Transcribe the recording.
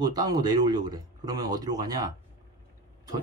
땅으로 내려오려고 그래. 그러면 어디로 가냐?